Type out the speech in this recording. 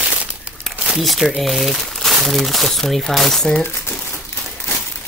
Easter egg. I believe this was 25 cents.